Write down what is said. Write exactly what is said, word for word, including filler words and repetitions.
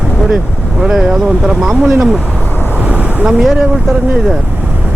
ನೋಡಿ, ಒಳ್ಳೆ ಯಾವುದೋ ಒಂಥರ ಮಾಮೂಲಿ ನಮ್ಮ ನಮ್ಮ ಏರಿಯಾಗಳ ಥರನೇ ಇದೆ.